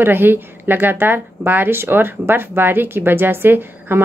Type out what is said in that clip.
रही लगातार बारिश और बर्फबारी की वजह से।